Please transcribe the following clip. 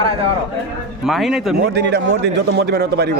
মাহি নাই তো। মোর দিন এটা মোর দিন, যত মোর দিবেন তত পারিব।